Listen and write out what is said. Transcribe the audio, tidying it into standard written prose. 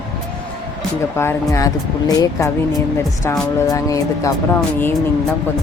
இங்கே பாருங்கள், அதுக்குள்ளேயே கவின் எழுந்திரிச்சிட்டான். அவ்வளோதாங்க. இதுக்கப்புறம் அவன் ஈவினிங் தான் கொஞ்சம்.